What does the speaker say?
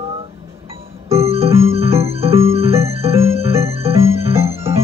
(no speech)